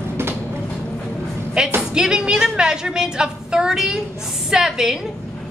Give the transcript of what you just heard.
It's giving me the measurement of 37.